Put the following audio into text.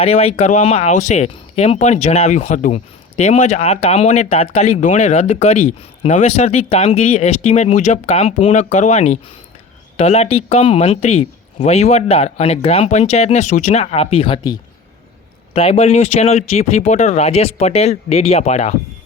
કાર્યવાહી કરવામાં આવશે એમ પણ જણાવ્યું હતું. તેમજ આ કામોને તાત્કાલિક ધોરણે રદ કરી નવેસરથી કામગીરી એસ્ટિમેટ મુજબ કામ પૂર્ણ કરવાની તલાટી કમ મંત્રી, વહીવટદાર અને ગ્રામ પંચાયતને સૂચના આપી હતી. Tribal news channel chief reporter Rajesh Patel, Dediapada.